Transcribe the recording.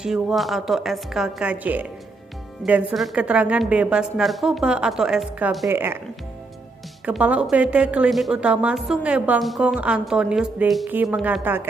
Jiwa atau SKKJ dan Surat Keterangan Bebas Narkoba atau SKBN. Kepala UPT Klinik Utama Sungai Bangkong Antonius Deki mengatakan,